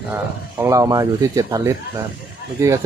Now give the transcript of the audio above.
ของเรามาอยู่ที่ 7,000 ลิตรนะครับเมื่อกี้ก็